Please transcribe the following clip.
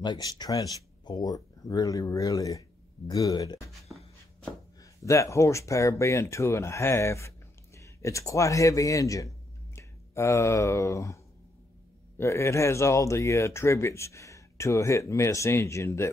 Makes transport really, really good. That horsepower being 2.5, it's quite heavy engine. It has all the attributes to a hit and miss engine that